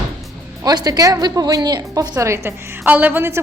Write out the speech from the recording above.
Ось таке ви повинні повторити. Але вони це.